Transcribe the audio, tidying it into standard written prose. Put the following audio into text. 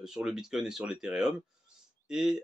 sur le Bitcoin et sur l'Ethereum. Et